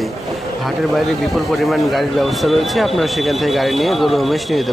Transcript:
হাটের বাইরে বিপুল পরিমাণ গাড়ির ব্যবস্থা রয়েছে, আপনারা সেখান থেকে গাড়ি নিয়ে গরু মহিষ নিয়ে যেতে।